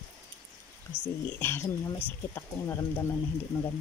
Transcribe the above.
Kasi alam niyo, may sakit akong naramdaman na hindi maganda.